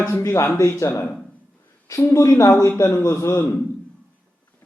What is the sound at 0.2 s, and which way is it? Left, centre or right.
A man's voice, left.